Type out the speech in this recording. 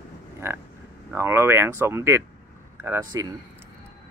นะหนองระแวงสมเด็จ กาฬสินธุ์